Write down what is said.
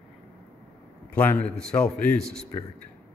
The planet itself is a spirit.